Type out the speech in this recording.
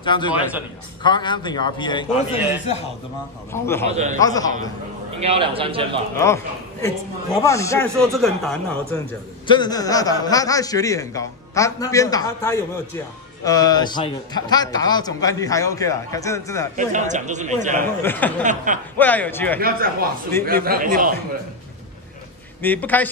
这样最贵。 Karl Anthony RPA。不是，你是好的吗？好的，好的，好的，他是好的，应该要两三千吧。好。哎，华爸，你刚才说这个人打很好，真的假的？真的，真的，他打他的学历很高，他边打他有没有价？他打到总冠军还 OK 啦，真的真的。这样讲就是没价。未来有机会。不要再话术，你不开。